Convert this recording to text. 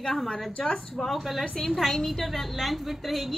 हमारा just wow colour, same 2.5 metre length width रहेगी।